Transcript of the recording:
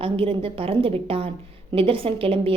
அங்கிருந்து பறந்து விட்டான். நிதர்சன் கிளம்பிய.